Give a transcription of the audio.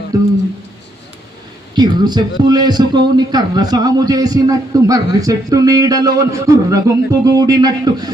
కిర్రు చెప్పులేసుకొని కర్ర సాము చేసినట్టు, మర్రి చెట్టు నీడలో కుర్ర గుంపు గూడినట్టు.